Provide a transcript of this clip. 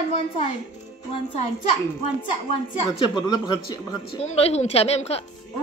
One time. One time. Cha, one cha, one cha. Pakhat chiah pawt ula pakhat chiah pakhat chiah. Hum roi hum thiam em kha.